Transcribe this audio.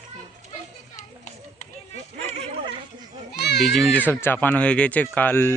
DJ মিজে সব চাপানো হয়ে গেছে। কাল।